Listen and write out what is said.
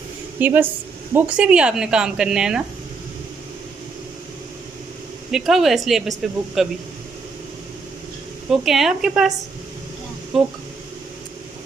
ये बस बुक से भी आपने काम करना है ना, लिखा हुआ है सिलेबस पे बुक का भी। बुक है आपके पास? बुक।